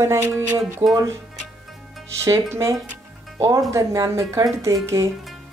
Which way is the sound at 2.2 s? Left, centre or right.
Right.